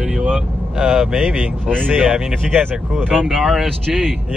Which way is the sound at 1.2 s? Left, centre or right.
Right.